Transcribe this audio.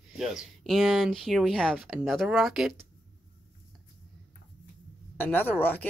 Yes. And here we have another rocket. Another rocket.